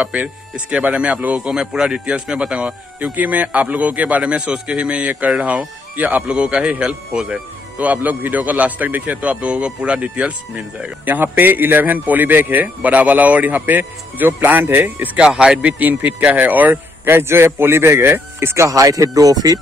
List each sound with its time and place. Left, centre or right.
0.0 s speech: centre
6.2 s a man's voice: centre
7.8 s speech: right
11.1 s speech: right
15.1 s a man's voice: centre
15.8 s speech: right
17.1 s a man's voice: right
18.7 s speech: right